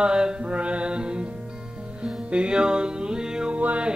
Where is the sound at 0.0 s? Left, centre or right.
Centre.